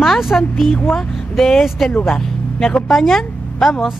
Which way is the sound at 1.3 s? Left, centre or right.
Centre.